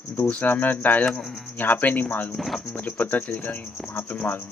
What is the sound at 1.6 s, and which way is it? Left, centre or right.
Speech, left.